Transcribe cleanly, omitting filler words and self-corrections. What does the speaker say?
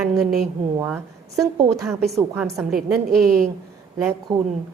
เงินในหัว ซึ่งปูทางไปสู่ความสำเร็จนั่นเอง และคุณ